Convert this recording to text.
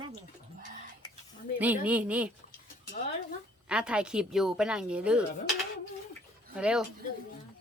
นี่นี่นี่ อาถ่ายคลิปอยู่ไปนั่งอย่าดื้อ มาเร็ว